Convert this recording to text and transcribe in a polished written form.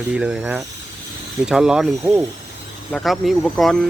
ดีเลยนะฮะ มีช้อนล้อหนึ่งคู่ นะครับ มีอุปกรณ์